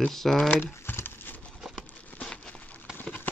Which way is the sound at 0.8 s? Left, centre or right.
Left.